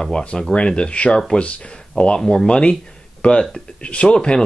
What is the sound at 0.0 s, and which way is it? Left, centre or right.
Speech, centre.